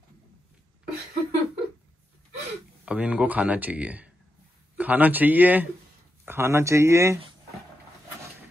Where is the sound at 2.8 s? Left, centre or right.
Centre.